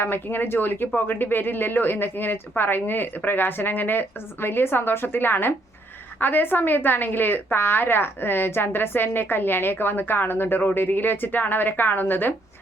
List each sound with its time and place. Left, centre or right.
0.0 s a woman's voice: left